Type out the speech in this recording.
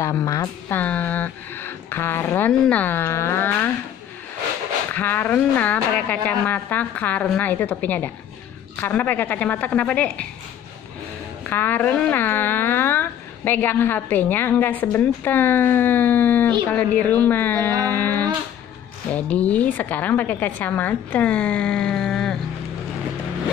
Kacamata karena pakai kacamata, karena itu topinya ada. Karena pakai kacamata kenapa, Dek? Karena pegang HP-nya enggak sebentar kalau di rumah. Jadi sekarang pakai kacamata.